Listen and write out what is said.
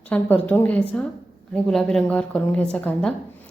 छान परतून घ्यायचा आणि गुलाबी रंगावर करून घ्यायचा कांदा.